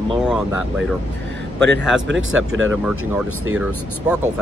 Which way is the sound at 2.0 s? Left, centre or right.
Right.